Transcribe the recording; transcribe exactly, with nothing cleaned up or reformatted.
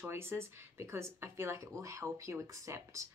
Choices, because I feel like it will help you accept.